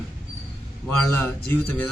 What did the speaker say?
వాళ్ళ జీవిత విధానం.